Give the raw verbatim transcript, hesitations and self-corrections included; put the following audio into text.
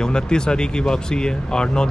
उनतीस तारीख की वापसी है, आठ नौ।